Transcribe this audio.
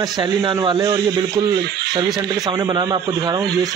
शैली नान वाले, और ये बिल्कुल सर्विस सेंटर के सामने बना है, मैं आपको दिखा रहा हूँ। ये।